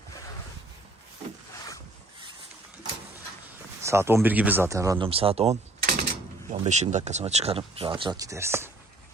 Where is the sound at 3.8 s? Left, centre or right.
Centre.